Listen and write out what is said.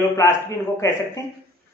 Chloroplast भी इनको कह सकते हैं।